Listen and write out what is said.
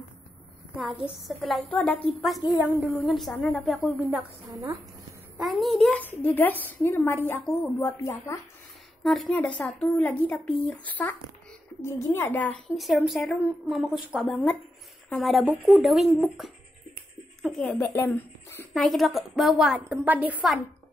Nah guys, setelah itu ada kipas guys yang dulunya di sana, tapi aku pindah ke sana. Nah ini dia guys, ini lemari aku dua piala. Nah, harusnya ada satu lagi tapi rusak. Gini-gini ada ini serum-serum mamaku suka banget. Mama ada buku, The Wing Book. Oke, Betlem. Nah, kita ke bawah tempat Devan.